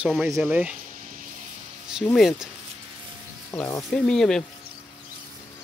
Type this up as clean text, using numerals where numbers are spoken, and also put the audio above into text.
Só, mas ela é ciumenta. Olha lá, é uma fêmea mesmo.